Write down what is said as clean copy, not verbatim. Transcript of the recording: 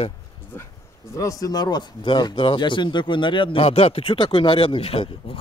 Здравствуйте, народ. Да, здравствуйте. Я сегодня такой нарядный. А, да, ты что такой нарядный, кстати?